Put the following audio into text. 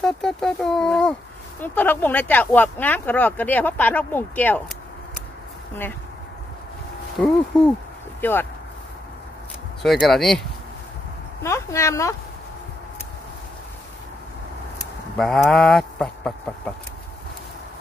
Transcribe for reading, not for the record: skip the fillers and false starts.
ด โอ้ ต้นผักบุ้งนะจ้ะ อวบงามกระรอกกระเดี่ย เพราะปานผักบุ้งแก้ว เนี่ย อู้หู สุดยอด สวยขนาดนี้ เนาะ งามเนาะ บาด ปัด ปัด ปัด ปัด